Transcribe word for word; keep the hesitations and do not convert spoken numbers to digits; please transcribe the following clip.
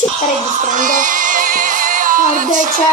Sta registrando. Guarda, c'è.